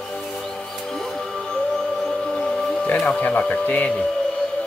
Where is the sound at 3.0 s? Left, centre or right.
Left.